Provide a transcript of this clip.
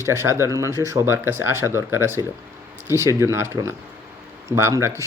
সাধারণ মানুষের সবার কাছে আসা দরকার ছিল, কিসের জন্য আসলো না বা আমরা?